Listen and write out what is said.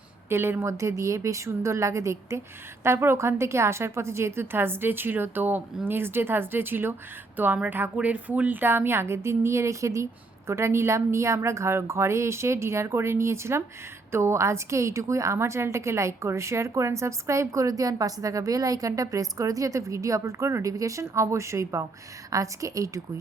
তেলের মধ্যে দিয়ে, বেশ সুন্দর লাগে দেখতে। তারপর ওখান থেকে আসার পথে যেহেতু থার্সডে ছিল, তো next day Thursday ছিল, তো আমরা ঠাকুরের ফুলটা আমি আগের দিন নিয়ে রেখে দিই, তো ওটা নিলাম, নিয়ে আমরা ঘরে এসে ডিনার করে নিয়েছিলাম। তো আজকে এইটুকুই। আমার চ্যানেলটাকে লাইক করে, শেয়ার করে, সাবস্ক্রাইব করে দিও, আর পাশে থাকা বেল আইকনটা প্রেস করে দিও, যাতে ভিডিও আপলোড করে নোটিফিকেশান অবশ্যই পাও। আজকে এইটুকুই।